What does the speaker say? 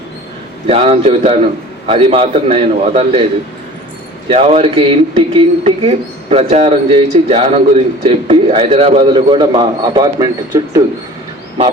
ధ్యానం చెబుతాను, అది మాత్రం నేను వదలలేదు. ఎవరికి ఇంటికి ఇంటికి ప్రచారం చేసి ధ్యానం గురించి చెప్పి హైదరాబాద్లో కూడా మా అపార్ట్మెంట్ చుట్టూ మా.